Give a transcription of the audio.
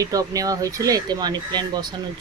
এই টব নেওয়া হয়েছিল, এতে মানি প্ল্যান্ট বসানোর।